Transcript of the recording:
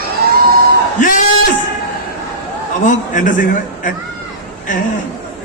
Yes. അപ്പം എന്റെ cinema.